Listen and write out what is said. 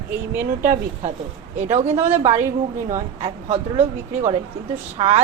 এই মেনুটা বিখ্যাত। এটাও কিন্তু আমাদের বাড়ির ঘুগনি নয়, এক ভদ্রলোক বিক্রি করেন, কিন্তু স্বাদ।